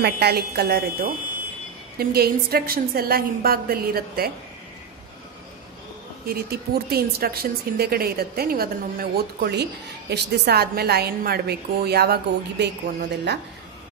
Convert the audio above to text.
Metallic colour ಇದು. ನಿಮಗೆ instructions ಎಲ್ಲ ಹಿಂಭಾಗದಲ್ಲಿ ಇರುತ್ತೆ. ಈ ರೀತಿ ಪೂರ್ತಿ ಇನ್ಸ್ಟ್ರಕ್ಷನ್ಸ್ ಹಿಂದೆಗಡೆ ಇರುತ್ತೆ. ನೀವು ಅದನ್ನೊಮ್ಮೆ ಓದ್ಕೊಳ್ಳಿ, ಎಷ್ಟು ದಿವಸ ಆದಮೇಲೆ ಅಯನ್ ಮಾಡಬೇಕು, ಯಾವಾಗ ಒಗಿಬೇಕು ಅನ್ನೋದೆಲ್ಲ.